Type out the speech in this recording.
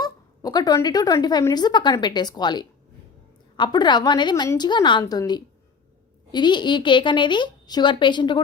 ఒక 20 to 25 minutes పక్కన పెట్టేసుకోవాలి. అప్పుడు రవ్వ అనేది మంచిగా నానుతుంది. ఈ కేక్ అనేది షుగర్ పేషెంట్ కూడా.